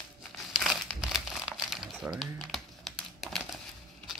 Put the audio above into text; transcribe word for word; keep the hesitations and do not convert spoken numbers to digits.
Vamos a ver.